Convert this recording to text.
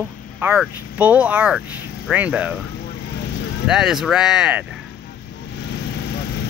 Arch, full arch rainbow. That is rad.